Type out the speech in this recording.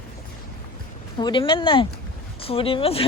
우리 맨날 둘이 맨날.